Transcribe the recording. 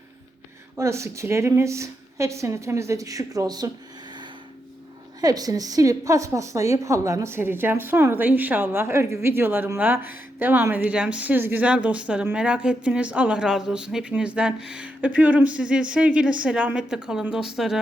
Orası kilerimiz. Hepsini temizledik, şükür olsun. Hepsini silip paspaslayıp halılarını sereceğim. Sonra da inşallah örgü videolarımla devam edeceğim. Siz güzel dostlarım merak ettiniz. Allah razı olsun hepinizden. Öpüyorum sizi. Sevgiyle selametle kalın dostlarım.